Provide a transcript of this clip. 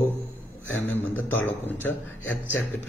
mm भन्दा तलको हुन्छ। एक्ज्याक्टली।